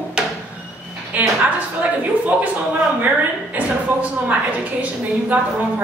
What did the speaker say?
And I just feel like if you focus on what I'm wearing instead of focusing on my education, then you got the wrong person.